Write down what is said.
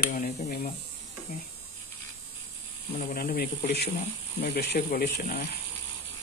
එක මෙම මේ මොන බලන්න මේක පොලිෂ් වෙනවා. මේ බ්‍රෂ් එක පොලිෂ් වෙනවා.